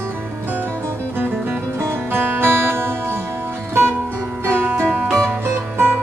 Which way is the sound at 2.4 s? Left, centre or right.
Right.